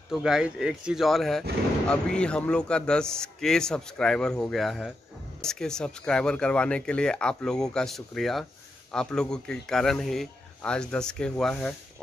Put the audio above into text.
तो गाइज एक चीज़ और है, अभी हम लोग का 10K subscriber हो गया है। 10K subscriber करवाने के लिए आप लोगों का शुक्रिया, आप लोगों के कारण ही आज 10K हुआ है।